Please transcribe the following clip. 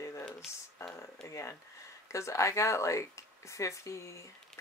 Do those again, because I got like 50